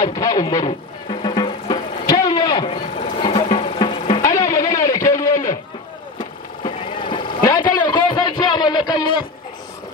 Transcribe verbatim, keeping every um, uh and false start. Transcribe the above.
Ka Umaru. Ke ruwa, ana magana da ke ruwan nan. Na tare ko san ciya na kallo.